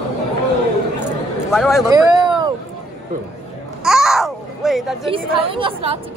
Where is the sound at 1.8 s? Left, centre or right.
Centre.